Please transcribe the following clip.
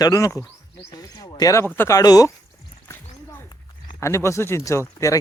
चढू नको, तेरा फक्त काढू आणि बसू चिंचव तेरा.